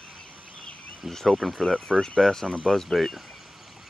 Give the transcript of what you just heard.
I'm just hoping for that first bass on a buzzbait.